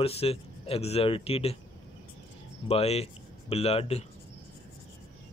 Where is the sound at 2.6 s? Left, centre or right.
Left.